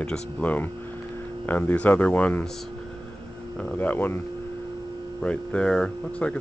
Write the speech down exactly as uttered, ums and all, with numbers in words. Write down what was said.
Just bloom. And these other ones, uh, that one right there, looks like it's